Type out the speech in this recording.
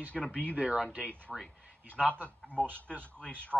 He's going to be there on day 3. He's not the most physically strong.